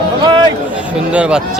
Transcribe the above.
সুন্দর বাচ্চা।